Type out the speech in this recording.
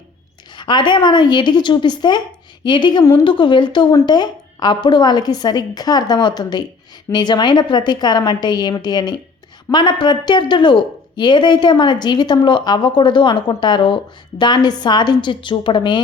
అదే మనం ఎదిగి చూపిస్తే, ఎదిగి ముందుకు వెళ్తూ ఉంటే అప్పుడు వాళ్ళకి సరిగ్గా అర్థమవుతుంది నిజమైన ప్రతీకారం అంటే ఏమిటి అని. మన ప్రత్యర్థులు ఏదైతే మన జీవితంలో అవ్వకూడదు అనుకుంటారో దాన్ని సాధించి చూపడమే.